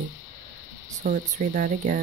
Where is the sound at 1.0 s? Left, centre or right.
Right.